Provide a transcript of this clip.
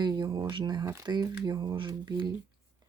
Його ж негатив, його ж біль.